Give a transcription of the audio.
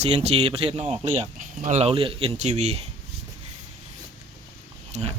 CNG ประเทศนอกเรียก บ้านเราเรียก NGV นะฮะ